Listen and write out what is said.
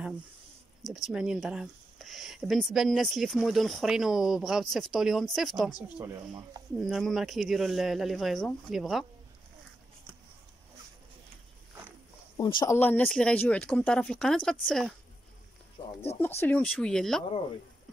دابا 80 درهم. بالنسبة للناس اللي في مدن اخرين وبغاو تصيفطوا ليهم، تصيفطوا؟ نصيفطوا ليهم. المهم راه كيديروا la livraison اللي بغا. وان شاء الله الناس اللي غيجيو عندكم طرف القناة غتنقصوا لهم شوية. لا. ضروري.